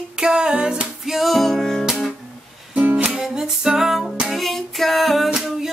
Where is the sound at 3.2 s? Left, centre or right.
Centre.